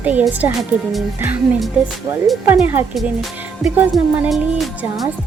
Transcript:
ಎಷ್ಟು ಹಾಕಿದ್ದೀನಿ ಅಂತ. ಮೆಂತ್ಯ ಸ್ವಲ್ಪನೇ ಹಾಕಿದ್ದೀನಿ, because ನಮ್ಮ ಮನೇಲಿ ಜಾಸ್ತಿ.